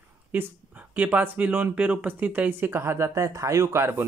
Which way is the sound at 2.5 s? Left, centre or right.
Right.